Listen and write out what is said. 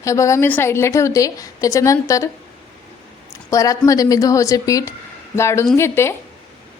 हे बघा, मी साईडला ठेवते. त्याच्यानंतर परातमध्ये मी गव्हाचे पीठ गाळून घेते.